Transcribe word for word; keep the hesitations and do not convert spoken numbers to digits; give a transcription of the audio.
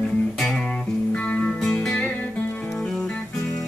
(no speech)